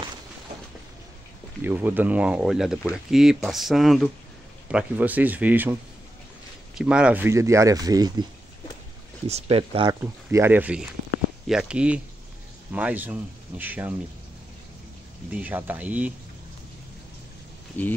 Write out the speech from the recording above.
E eu vou dando uma olhada por aqui, passando, para que vocês vejam que maravilha de área verde, que espetáculo de área verde. E aqui mais um enxame de jataí. E